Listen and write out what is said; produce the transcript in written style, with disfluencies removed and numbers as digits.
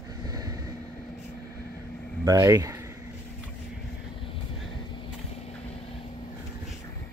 Bay.